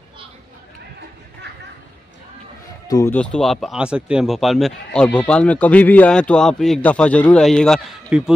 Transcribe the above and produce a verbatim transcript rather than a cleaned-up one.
तो दोस्तों आप आ सकते हैं भोपाल में, और भोपाल में कभी भी आएँ तो आप एक दफ़ा ज़रूर आइएगा पीपल।